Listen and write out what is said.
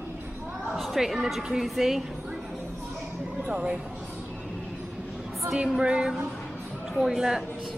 Straight in the jacuzzi. Sorry. Steam room, toilet.